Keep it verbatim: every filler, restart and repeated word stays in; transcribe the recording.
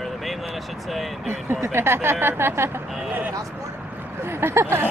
Or the mainland, I should say, and doing more events there. Uh,